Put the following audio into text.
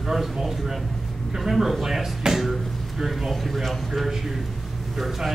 Regards to multi-round, I can remember last year during multi-round parachute, there were times.